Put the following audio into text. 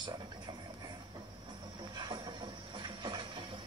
Starting to come out now.